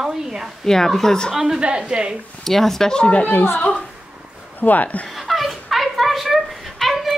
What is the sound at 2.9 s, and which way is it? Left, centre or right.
Speech, left.